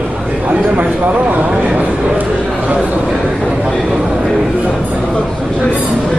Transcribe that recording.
안 되면 하지 마라.